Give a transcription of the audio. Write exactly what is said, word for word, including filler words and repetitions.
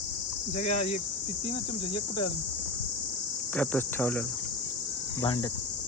जग्या एक ती तीनच चमचे, एक कुठे अजून? त्यातच ठेवलेलं भांड्यात.